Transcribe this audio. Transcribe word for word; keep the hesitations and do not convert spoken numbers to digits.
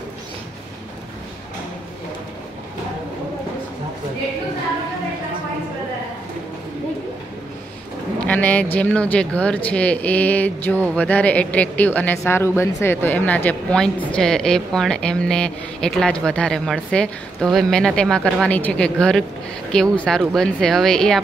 અને જેમનું જે ઘર છે એ જો વધારે એટ્રેક્ટિવ અને સારું બનશે તો એમના જે પોઈન્ટ્સ છે એ પણ એમને એટલા જ વધારે મળશે. તો હવે મહેનત એમાં કરવાની છે કે ઘર કેવું સારું બનશે. હવે એ.